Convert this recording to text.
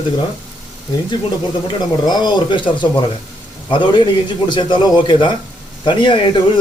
சேர்த்துக்கிறோம். இந்த இஞ்சி பூண்டை பொறுத்த மட்டும் நம்ம ராவாக ஒரு பேஸ்ட் அரைச்சோம் பாருங்க, அதோடய நீங்கள் இஞ்சி பூண்டு சேர்த்தாலும் ஓகே தான். தனியாக என்கிட்ட விழுது.